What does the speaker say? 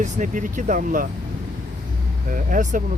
İçerisine 1-2 damla el sabunu.